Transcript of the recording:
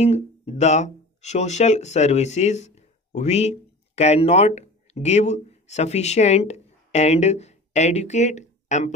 The social services, we cannot give sufficient and adequate.